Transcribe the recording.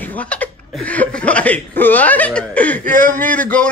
What? Like, what? Right. You know what I mean? To go